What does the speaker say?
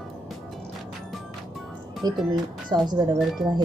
हे तुम्ही सॉसबरोबर किंवा.